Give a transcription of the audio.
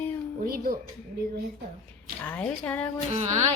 우리도 했어요. 아유, 잘하고 있어요.